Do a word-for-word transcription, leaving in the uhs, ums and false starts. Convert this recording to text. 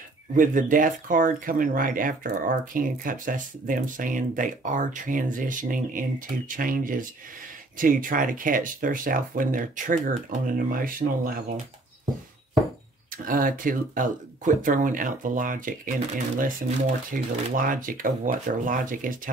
With the Death card coming right after our King of Cups, that's them saying they are transitioning into changes to try to catch themselves when they're triggered on an emotional level. Uh, to uh, quit throwing out the logic and, and listen more to the logic of what their logic is telling.